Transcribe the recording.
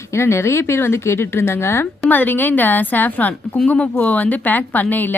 ஏன்னா நிறைய பேர் வந்து கேட்டுட்டு இருந்தாங்க. அதே மாதிரிங்க இந்த சாஃப்ரான் குங்குமப்பூவை வந்து பேக் பண்ண இல்லை.